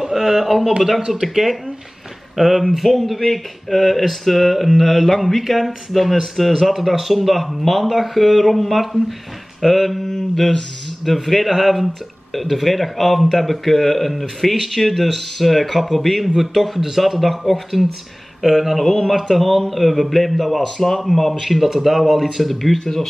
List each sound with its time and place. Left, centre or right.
0.0 s speech: centre
2.8 s speech: centre